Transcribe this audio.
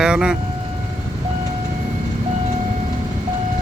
แล้วนะ